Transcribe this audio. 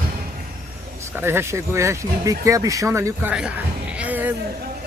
Os caras já chegou, já embiquei a bichona ali, o cara já.